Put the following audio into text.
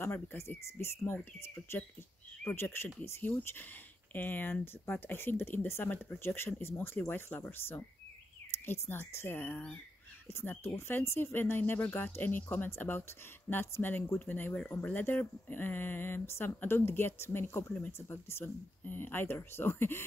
Because it's beast mode, its projection is huge, but I think that in the summer the projection is mostly white flowers, so it's not too offensive. And I never got any comments about not smelling good when I wear Ombrellleather. I don't get many compliments about this one either, so.